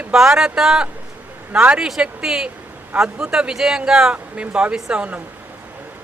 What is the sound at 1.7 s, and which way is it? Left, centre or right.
Speech, centre.